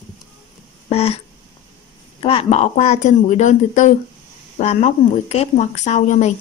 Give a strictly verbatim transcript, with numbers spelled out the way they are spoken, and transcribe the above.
ba. Các bạn bỏ qua chân mũi đơn thứ tư và móc mũi kép ngoặc sau cho mình.